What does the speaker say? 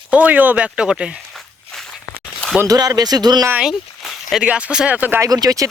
ওই ও ব্যাগটা বটে। বন্ধুরা, আর বেশি দূর নাই, এদিকে আশপাশে এত গাই গরু চড়ছে।